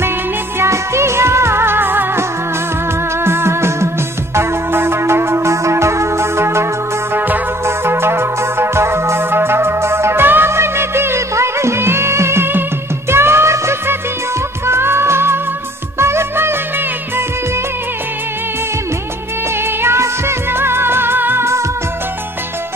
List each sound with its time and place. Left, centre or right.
0.6 s music: right
16.0 s music of bollywood: right
19.6 s music of bollywood: right